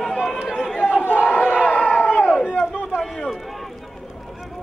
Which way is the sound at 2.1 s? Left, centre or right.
Left.